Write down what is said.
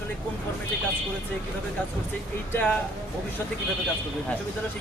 আসলে কোন ফরম্যাটে কাজ করেছে, কিভাবে কাজ করছে, এইটা ভবিষ্যতে কিভাবে কাজ করবে বিশ্ববিদ্যালয়।